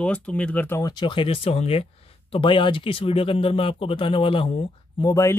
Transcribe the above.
दोस्त, उम्मीद करता हूँ अच्छे खैरियत से होंगे। तो भाई आज की इस वीडियो के अंदर मैं आपको बताने वाला हूँ मोबाइल।